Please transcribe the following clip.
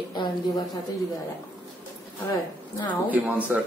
Di website juga ada. Oke, now Cookie Monster.